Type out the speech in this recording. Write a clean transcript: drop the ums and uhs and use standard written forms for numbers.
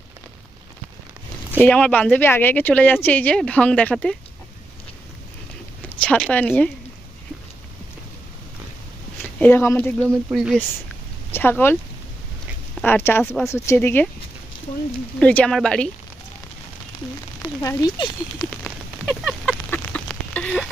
এই যে আমার বান্ধবী আগে আগে চলে যাচ্ছে, এই যে ঢং দেখাতে ছাতা নিয়ে। এই দেখো আমাদের গ্রামের পরিবেশ, ছাগল আর চাষবাস হচ্ছে এদিকে। এই যে আমার বাড়ি। বাড়ি।